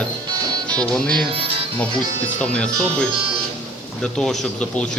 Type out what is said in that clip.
Що вони, мабуть, підставні особи для того, щоб заполучити.